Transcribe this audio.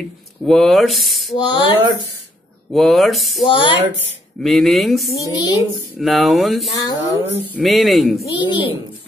Words. Words. Words. Words. Meanings. Meanings. Nouns. Nouns. Meanings. Meanings.